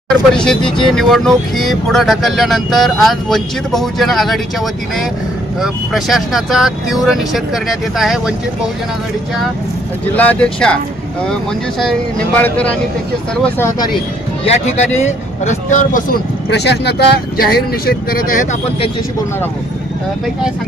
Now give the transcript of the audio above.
परिषदेची निवडणूक ही पुढे ढकलल्यानंतर आज वंचित बहुजन आघाडीच्या वतीने प्रशासनाचा तीव्र निषेध करण्यात येत आहे. वंचित बहुजन आघाडीच्या जिल्हाध्यक्षा मंजुषाई निंबाळकर आणि त्यांचे सर्व सहकारी या ठिकाणी रस्त्यावर बसून प्रशासनाचा जाहीर निषेध करत आहेत. आपण त्यांच्याशी बोलणार आहोत. ताई, काय?